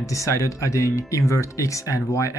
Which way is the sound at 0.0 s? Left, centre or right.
Left.